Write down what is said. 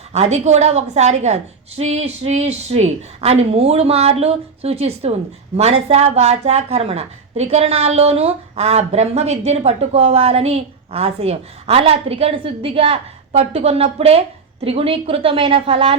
అది కూడా ఒకసారి కాదు, శ్రీ శ్రీ శ్రీ అని 3 మార్లు సూచిస్తూ ఉంది. మనస వాచ కర్మణ త్రికరణాల్లోనూ ఆ బ్రహ్మ విద్యను పట్టుకోవాలని ఆశయం. అలా త్రికరణ శుద్ధిగా పట్టుకున్నప్పుడే త్రిగుణీకృతమైన ఫలాన్ని.